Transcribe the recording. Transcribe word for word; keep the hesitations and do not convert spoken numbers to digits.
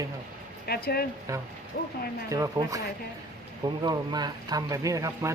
ครับ กาบเชิง ครับ โอ้ทำไมมา แต่ว่าผม ไกลแท้ ผมก็มาทำแบบนี้นะครับมา